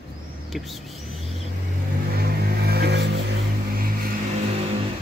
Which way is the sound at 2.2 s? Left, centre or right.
Right.